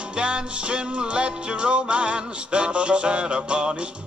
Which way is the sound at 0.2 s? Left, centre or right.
Right.